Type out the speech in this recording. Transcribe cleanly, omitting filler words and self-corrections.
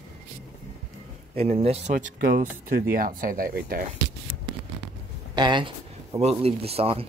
And then this switch goes to the outside light right there. And I will leave this on.